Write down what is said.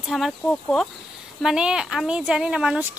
আমার কোকো, মানে আমি জানি না মানুষ।